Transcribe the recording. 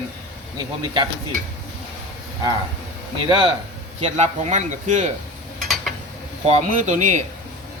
นี่ผมได้จับจังซี่ นี่เด้อเคล็ดลับของมันก็คือ ข้อมือตัวนี้